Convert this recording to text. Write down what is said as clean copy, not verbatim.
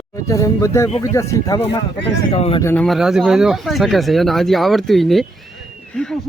અત્યારે એમ બધા પહોંચી જશે ધાબા માટે પતંગ ચગાવવા માટે અને અમારા રાજુભાઈ જો શકે છે, એને હજી આવડતું નહીં.